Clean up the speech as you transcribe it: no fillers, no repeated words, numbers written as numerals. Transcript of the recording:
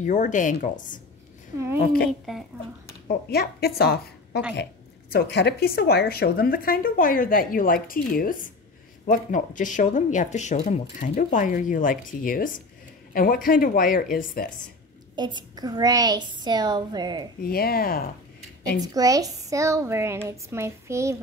Your dangles. I need that off. Oh, yeah, it's off. Okay. So cut a piece of wire. Show them the kind of wire that you like to use. What? No, just show them. You have to show them what kind of wire you like to use. And what kind of wire is this? It's gray silver. Yeah. It's gray silver, and it's my favorite.